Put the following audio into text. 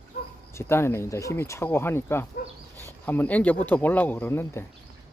집단에는 이제 힘이 차고 하니까 한번 앵겨 붙어 보려고 그러는데.